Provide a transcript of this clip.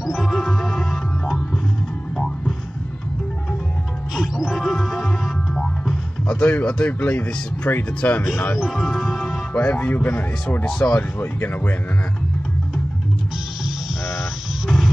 I do believe this is predetermined though. Whatever you're gonna, it's all decided what you're gonna win, isn't it?